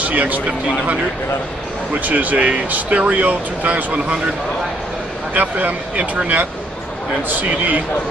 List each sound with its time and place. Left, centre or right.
0.0 s speech: right
2.0 s speech: right
5.3 s speech: right